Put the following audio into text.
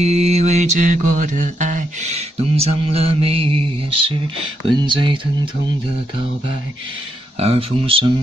未结果的爱，弄脏了每一页诗文最疼痛的告白，而风声。